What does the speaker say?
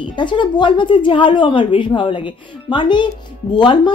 তাছাড়া বোয়াল মাছের ঝালও আমার বেশ ভালো লাগে। মানে বোয়াল মাছ।